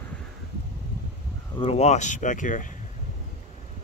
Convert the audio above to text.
A little wash back here.